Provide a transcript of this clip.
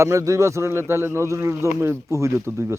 আপনার 2 বছর হলে তাহলে নজরুলের জমি পুকুরে তো 2 বছর।